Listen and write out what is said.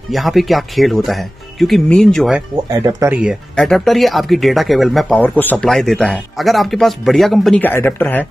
यहाँ पे क्या खेल होता है, क्योंकि मेन जो है वो एडेप्टर ही है। एडेप्टर ही आपकी डेटा केबल में पावर को सप्लाई देता है। अगर आपके पास बढ़िया कंपनी का एडेप्टर है।